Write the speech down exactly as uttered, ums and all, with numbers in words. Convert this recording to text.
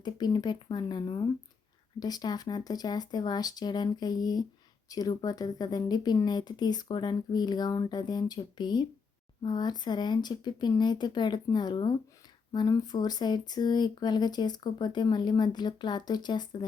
అయితే పిన్ పెట్టమన్నాను. అంటే స్టాఫ్నర్తో చేస్తే వాష్ చేయడానికి అయ్యి చిరిగిపోతుంది కదండి, పిన్ అయితే తీసుకోవడానికి వీలుగా ఉంటుంది అని చెప్పి మా వారు సరే అని చెప్పి పిన్ అయితే పెడుతున్నారు. మనం ఫోర్ సైడ్స్ ఈక్వల్గా చేసుకోకపోతే మళ్ళీ మధ్యలో క్లాత్ వచ్చేస్తుంది.